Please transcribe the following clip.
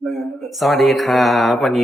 สวัสดีครับวันนี้